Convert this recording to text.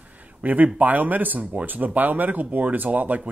We have a biomedicine board. So the biomedical board is a lot like what